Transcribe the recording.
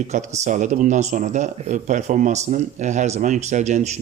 Katkı sağladı. Bundan sonra da performansının her zaman yükseleceğini düşünüyorum.